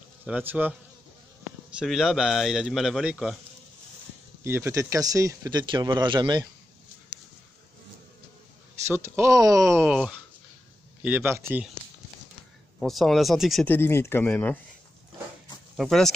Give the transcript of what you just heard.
Ça va de soi. Celui-là, bah, il a du mal à voler, quoi. Il est peut-être cassé, peut-être qu'il ne revolera jamais. Il saute. Oh! Il est parti. On a senti que c'était limite quand même. Hein. Donc voilà ce